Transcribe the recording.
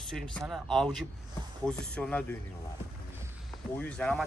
Söyleyeyim sana, avcı pozisyonuna dönüyorlar. O yüzden ama.